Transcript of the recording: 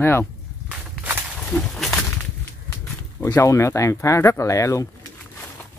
Thấy không? Con sâu này nó tàn phá rất là lẹ luôn.